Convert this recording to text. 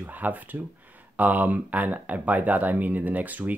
You have to. And by that I mean in the next week.